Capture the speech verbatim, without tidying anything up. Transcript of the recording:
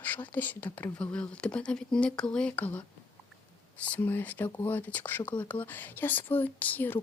Що ти сюди привалила? Тебе навіть не кликала. В смысле, кого ти тільки що кликала? Я свою Кіру.